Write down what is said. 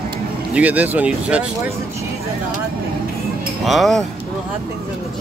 You get this one, you touch. Where's the cheese and the hot things? Huh? The little hot things and the